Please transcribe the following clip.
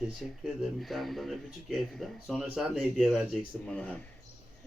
Teşekkür ederim. Bir tane buradan öpücük Elfida. Sonra sen de hediye vereceksin bana hem.